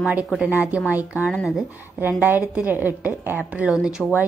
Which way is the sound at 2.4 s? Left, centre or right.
Centre.